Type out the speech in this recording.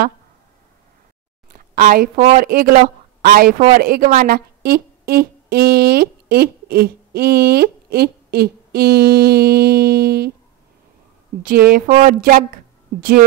I for igloo, I for iguana, E, E, E, E, E, E, E, E, E. J for jug, J.